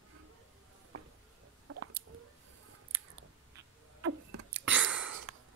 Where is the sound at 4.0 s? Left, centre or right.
Right.